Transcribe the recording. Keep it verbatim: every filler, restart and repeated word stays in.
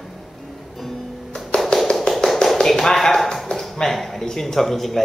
เก่งมากครับแหมวันนี้ชื่นชมจริงๆเลย